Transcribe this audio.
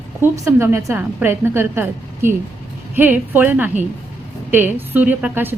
खूप समजावण्याचा प्रयत्न करतात की हे फळ नाही, ते सूर्यप्रकाश.